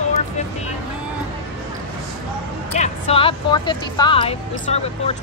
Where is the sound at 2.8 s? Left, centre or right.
Centre.